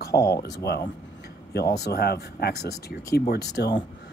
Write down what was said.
call as well. You'll also have access to your keyboard still.